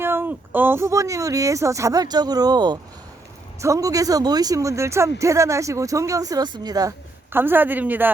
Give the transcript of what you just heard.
후보님을 위해서 자발적으로 전국에서 모이신 분들 참 대단하시고 존경스럽습니다. 감사드립니다.